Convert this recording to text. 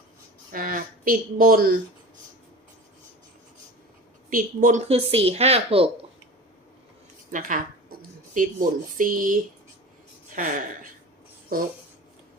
ติดบน ติดบนคือ4 5 6นะคะ ติดบน4 5 6